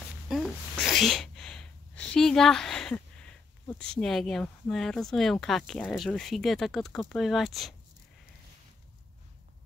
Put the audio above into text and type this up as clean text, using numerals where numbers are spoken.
Figa pod śniegiem. No ja rozumiem kaki, ale żeby figę tak odkopywać.